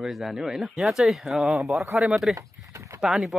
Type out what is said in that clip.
गरी जाने हो होइन। यहाँ चाहिँ भर्खरै मात्रै पानी।